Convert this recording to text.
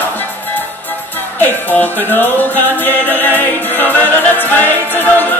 Ich vraog 't ouch aan jederein, veer wille 't weite.